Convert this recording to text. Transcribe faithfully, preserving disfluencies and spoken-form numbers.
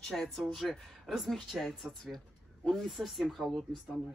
Получается, уже размягчается цвет. Он не совсем холодный становится.